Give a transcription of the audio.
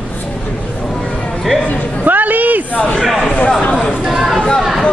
Come on, Lise!